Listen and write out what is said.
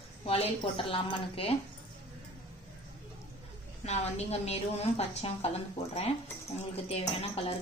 வளையல் போட்டுடலாம் அம்மனுக்கு. நான் வந்து இங்கே மெரூனும் பச்சையும் கலந்து போடுறேன். உங்களுக்கு தேவையான கலர்.